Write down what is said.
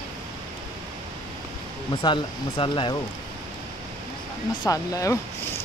मसाला मसाला है वो। मसाला है वो।